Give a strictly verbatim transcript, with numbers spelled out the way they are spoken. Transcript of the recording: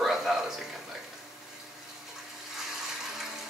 Breath out as you come back in.